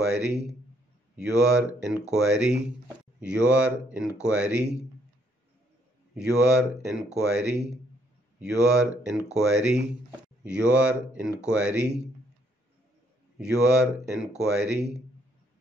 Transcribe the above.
Your inquiry, your inquiry, your inquiry, your inquiry, your inquiry, your inquiry.